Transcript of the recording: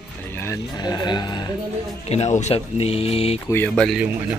Ayan, kinausap ni Kuya Bal yung ano,